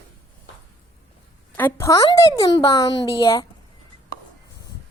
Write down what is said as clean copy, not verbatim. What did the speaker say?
Ay, Pan dedim Bambi'ye.